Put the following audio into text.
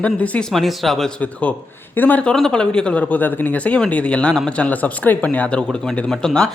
This is Mani's Travels with Hope. இது மாதிரி தொடர்ந்து பல வீடியோக்கள் வரப்போகுது. அதுக்கு நீங்கள் செய்ய வேண்டியது எல்லாம் நம்ம சேனலை சப்ஸ்கிரைப் பண்ணி ஆதரவு கொடுக்க வேண்டியது மட்டும்தான்.